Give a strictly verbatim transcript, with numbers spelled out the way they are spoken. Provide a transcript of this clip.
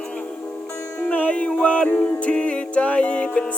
ในวันที่ใจเป็น